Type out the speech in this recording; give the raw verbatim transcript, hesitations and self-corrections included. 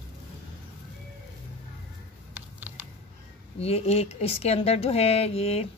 ये एक इसके अंदर जो है ये।